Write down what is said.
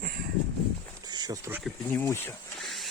Зараз трошки піднімуся.